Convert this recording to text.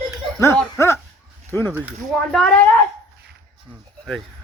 না না না, তুই না তুই। You under arrest. এই।